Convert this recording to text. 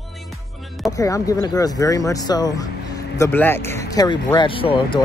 Okay, I'm giving the girls very much so the black Carrie Bradshaw.